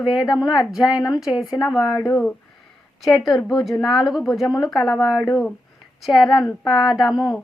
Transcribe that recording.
వేదములు అధ్యయనం చేసినవాడు. చతుర్భుజ్ నాలుగు భుజములు కలవాడు. చరణ్ పాదము.